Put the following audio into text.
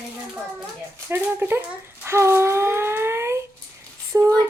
എവിടെ നോക്കട്ടെ. ഹായ്.